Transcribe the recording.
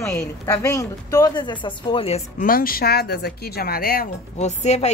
ele. Tá vendo? Todas essas folhas manchadas aqui de amarelo, você vai